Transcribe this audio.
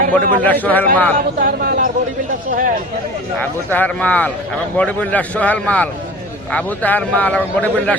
Body builder Sohel মাল, আবু তাহার মাল এবং বডি বিল্ডার সোহেল মাল, আবু তাহার মাল এবং বডি বিল্ডার।